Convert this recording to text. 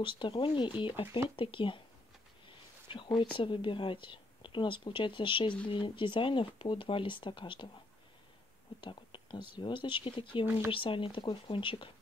Двусторонний, и опять-таки приходится выбирать. Тут у нас получается 6 дизайнов по 2 листа каждого. Вот так вот. Тут у нас звездочки такие универсальные, такой фончик.